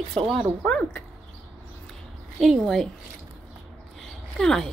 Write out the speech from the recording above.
Takes a lot of work. Anyway, guys.